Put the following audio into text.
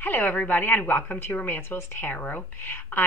Hello everybody and welcome to Romanceville's Tarot.